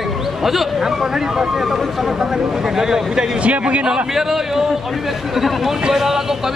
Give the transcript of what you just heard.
हजुर। चिया पुगेन होला। मेरो यो अभिव्यक्ति मोहन कोइरालाको।